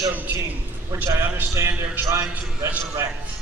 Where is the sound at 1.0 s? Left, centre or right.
Right.